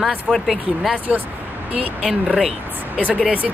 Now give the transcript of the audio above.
Más fuerte en gimnasios y en raids. Eso quiere decir